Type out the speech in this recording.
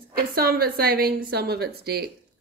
It's some of it's savings, some of it's debt.